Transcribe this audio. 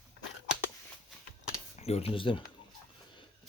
Gördünüz değil mi?